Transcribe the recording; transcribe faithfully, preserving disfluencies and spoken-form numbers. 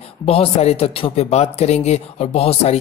बहुत सारे तथ्यों पे बात करेंगे और बहुत सारी।